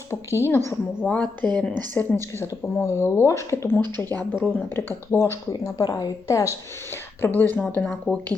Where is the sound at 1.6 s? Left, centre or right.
Centre.